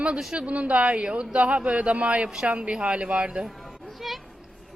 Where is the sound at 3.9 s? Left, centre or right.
Centre.